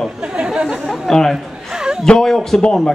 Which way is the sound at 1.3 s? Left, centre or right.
Centre.